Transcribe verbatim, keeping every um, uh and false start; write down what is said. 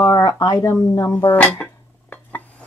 Our item number.